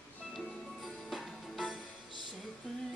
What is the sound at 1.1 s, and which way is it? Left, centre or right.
Music, centre.